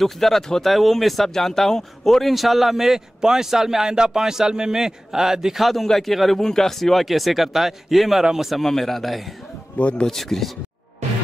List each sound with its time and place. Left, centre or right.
0.0 s speech: centre
5.6 s speech: centre
6.4 s speech: centre
8.6 s speech: centre
9.8 s speech: left
10.0 s speech: centre